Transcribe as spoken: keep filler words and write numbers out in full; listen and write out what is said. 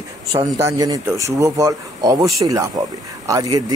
সন্তানজনিত শুভ ফল অবশ্যই লাভ হবে। আজকের দিন।